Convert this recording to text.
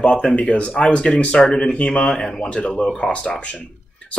Bought them because I was getting started in HEMA and wanted a low-cost option. So